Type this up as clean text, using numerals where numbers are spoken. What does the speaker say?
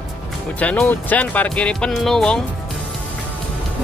Hujan-hujan parkir penuh wong.